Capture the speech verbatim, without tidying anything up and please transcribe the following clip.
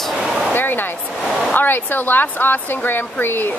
Very nice. All right, so last Austin Grand Prix,